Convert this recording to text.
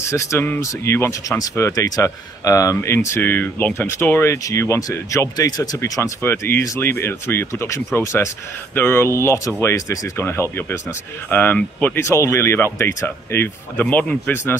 Systems, you want to transfer data into long-term storage, you want job data to be transferred easily through your production process. There are a lot of ways this is going to help your business. But it's all really about data. If the modern business